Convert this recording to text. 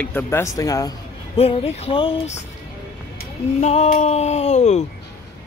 Like the best thing I... Wait, are they closed? No.